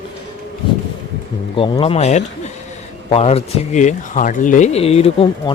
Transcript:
গঙ্গা মায়ের পাড় থেকে হাঁটলে এইরকম।